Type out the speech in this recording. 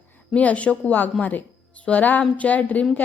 मी अशोक वाघमारे. स्वरा आमच्या ड्रीम.